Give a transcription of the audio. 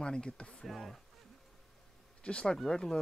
I didn't get the floor. Just like regular.